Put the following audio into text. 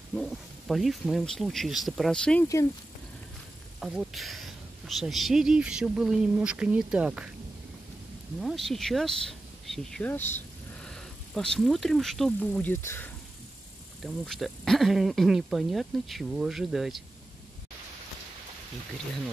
Ну, полив в моем случае стопроцентен. А вот у соседей все было немножко не так. Ну, а сейчас посмотрим, что будет. Потому что непонятно, чего ожидать. И грянул.